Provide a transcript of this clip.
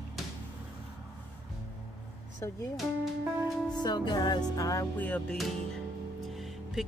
So yeah. So guys, I will be picking.